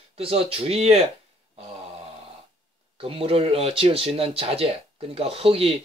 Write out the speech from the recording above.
그래서 주위에 건물을 지을 수 있는 자재, 그러니까 흙이.